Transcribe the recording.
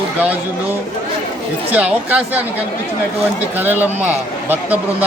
గాజులు ఇచ్చే అవకాశాన్ని కల్పించినటువంటి కడేలమ్మ భక్త బృందానికి.